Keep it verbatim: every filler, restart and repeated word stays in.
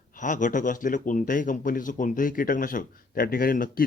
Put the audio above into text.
हा घटक असलेलं कोणत्याही कंपनीचं कोणतंही कीटकनाशक त्या ठिकाणी नक्कीच.